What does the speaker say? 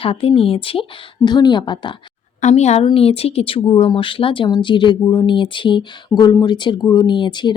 সাথে নিয়েছি ধনিয়া পাতা। আমি আরও নিয়েছি কিছু গুঁড়ো মশলা, যেমন জিরে গুঁড়ো নিয়েছি, গোলমরিচের গুঁড়ো নিয়েছি।